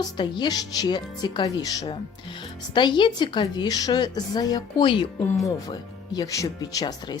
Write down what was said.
Стає ще цікавішою. Стає цікавішою за якої умови, якщо під час реєстрації.